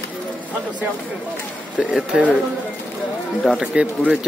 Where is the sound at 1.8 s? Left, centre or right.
Centre.